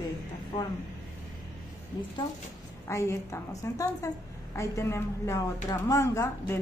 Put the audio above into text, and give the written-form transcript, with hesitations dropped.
De esta forma. ¿Listo? Ahí estamos entonces. Ahí tenemos la otra manga del